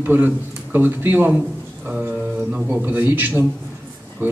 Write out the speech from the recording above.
Перед колективом науково-педагогічним.